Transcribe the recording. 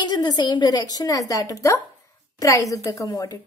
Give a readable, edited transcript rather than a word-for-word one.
In the same direction as that of the price of the commodity.